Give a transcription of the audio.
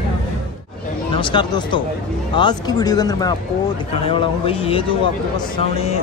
नमस्कार दोस्तों, आज की वीडियो के अंदर मैं आपको दिखाने वाला हूं भाई ये जो आपके पास सामने।